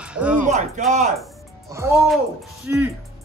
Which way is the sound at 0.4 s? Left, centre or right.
Right.